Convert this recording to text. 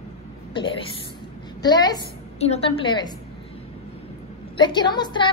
Plebes. Plebes y no tan plebes. Les quiero mostrar.